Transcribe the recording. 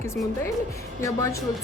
Із моделі. Я бачила.